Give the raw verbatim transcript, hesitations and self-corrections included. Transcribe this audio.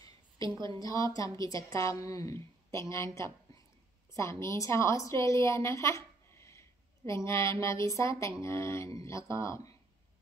เป็นคนชอบทำกิจกรรม แต่งงานกับ สามีชาวออสเตรเลียนะคะ แต่งงานมาวีซ่าแต่งงานแล้วก็